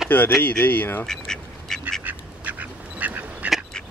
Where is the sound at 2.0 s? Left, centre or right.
Right.